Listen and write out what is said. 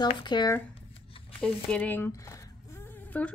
Self-care is getting food.